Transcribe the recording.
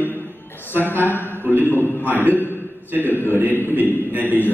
Sáng tác của Linh mục Hoài Đức sẽ được gửi đến quý vị ngay bây giờ.